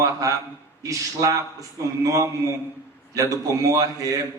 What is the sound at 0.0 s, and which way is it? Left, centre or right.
A man's voice, right.